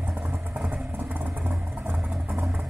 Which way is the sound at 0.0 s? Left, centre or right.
Right.